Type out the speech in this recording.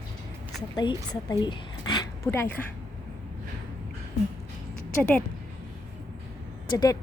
สติ สติ อ่ะ ผู้ใดคะ จะเด็ด จะเด็ด